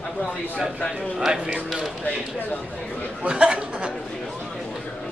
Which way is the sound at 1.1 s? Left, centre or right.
Centre.